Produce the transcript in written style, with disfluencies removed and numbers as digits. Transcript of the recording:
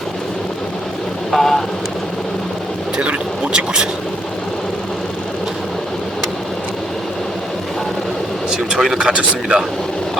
제대로 못 찍고 있어요. 지금 저희는 갇혔습니다.